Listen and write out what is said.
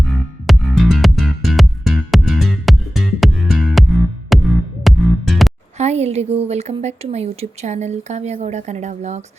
Hi ಎಲ್ರಿಗೂ, welcome back to my YouTube channel Kavya Gowda Kannada vlogs.